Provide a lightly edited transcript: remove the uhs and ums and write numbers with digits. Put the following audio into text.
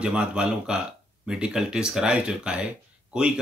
जमात वालों का medical test कराया चुका है। कोई।